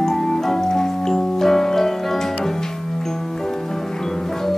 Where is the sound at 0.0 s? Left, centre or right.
Centre.